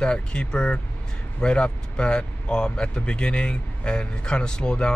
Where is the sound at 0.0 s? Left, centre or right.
Left.